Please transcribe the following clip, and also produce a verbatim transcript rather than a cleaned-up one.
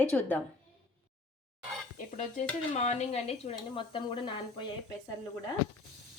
చూద్దాం. ఇప్పుడు వచ్చేసి ఇది మార్నింగ్ అండి. చూడండి, మొత్తం కూడా నానిపోయాయి పెసర్లు కూడా.